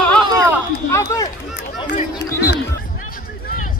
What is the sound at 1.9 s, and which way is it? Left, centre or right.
Speech, left.